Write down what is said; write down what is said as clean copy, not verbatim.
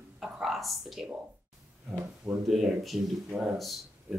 across the table. One day I came to class.